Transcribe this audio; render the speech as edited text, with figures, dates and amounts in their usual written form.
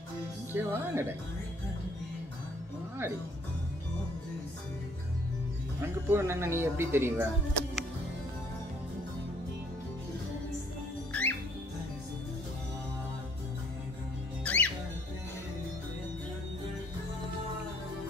இங்கே வாங்கடா, வாடி. அங்கே போ. நீ எப்படி தெரியுவ?